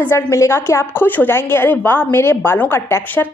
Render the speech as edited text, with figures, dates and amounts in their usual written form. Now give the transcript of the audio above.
Result मिलेगा कि आप खुश हो जाएंगे, अरे वाह मेरे बालों का टेक्सचर।